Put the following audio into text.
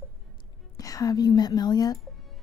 Have you met Mel yet?